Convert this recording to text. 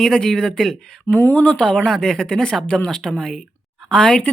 ജീവിതത്തിൽ 3 തവണ അദ്ദേഹത്തിന് ശബ്ദം നഷ്ടമായി.